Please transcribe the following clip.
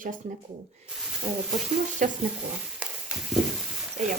Часнику. Почну з часнику. Це я